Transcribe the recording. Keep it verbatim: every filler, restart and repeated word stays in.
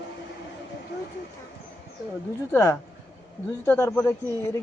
দুই জুতা। দুই জুতা, তারপরে কি এটা?